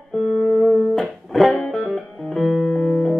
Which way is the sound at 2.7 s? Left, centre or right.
Centre.